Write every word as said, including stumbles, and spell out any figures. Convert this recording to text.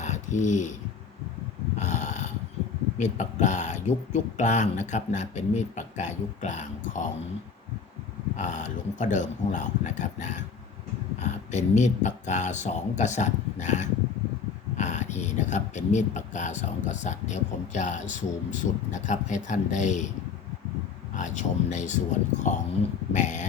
ที่ มีดปากกายุคยุคกลางนะครับนะเป็นมีดปากกายุคกลางของ หลวงพ่อเดิมของเรานะครับนะ เป็นมีดปากกาสองกษัตริย์นะ นี่นะครับเป็นมีดปากกาสองกษัตริย์เดี๋ยวผมจะซูมสุดนะครับให้ท่านได้ ชมในส่วนของแหม